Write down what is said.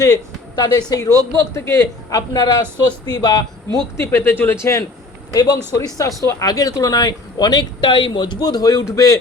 তাদের সেই রোগভোগ থেকে আপনারা স্বস্তি বা মুক্তি পেতে চলেছেন এবং শরীর স্বাস্থ্য আগের তুলনায় অনেকটাই মজবুত হয়ে উঠবে।